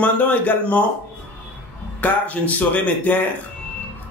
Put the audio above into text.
Demandons également, car je ne saurais me taire,